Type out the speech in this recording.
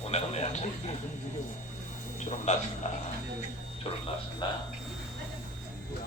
오메가 멸 주름 났습니다. 주름 났습니다.